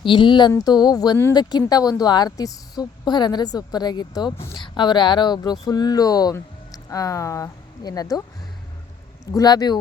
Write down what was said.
ಇಲ್ಲಂತೂ ಒಂದಕ್ಕಿಂತ ಒಂದು ಆರತಿ ಸೂಪರ್ ಅಂದರೆ ಸೂಪರಾಗಿತ್ತು. ಅವ್ರು ಯಾರೋ ಒಬ್ಬರು ಫುಲ್ಲು ಏನದು ಗುಲಾಬಿ.